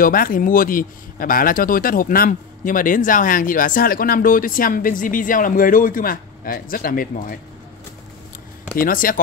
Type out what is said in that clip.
Bác thì mua thì bảo là cho tôi tất hộp 5, nhưng mà đến giao hàng thì bảo sao lại có 5 đôi, tôi xem bên video là 10 đôi cơ mà. Đấy, rất là mệt mỏi. Thì nó sẽ có.